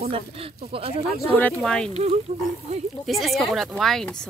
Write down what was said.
Coconut wine. This is coconut wine. So.